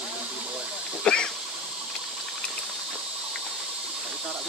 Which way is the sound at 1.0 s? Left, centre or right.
Centre.